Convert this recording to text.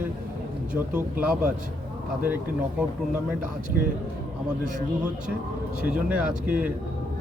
যত ক্লাব আছে তাদের একটি নকআউট টুর্নামেন্ট আজকে আমাদের শুরু হচ্ছে। সেজন্যে আজকে।